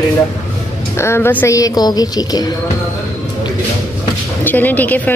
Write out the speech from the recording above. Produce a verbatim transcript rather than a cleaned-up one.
आ, बस सही है, कोक ही ठीक है। चलें ठीक है फ्रेंड।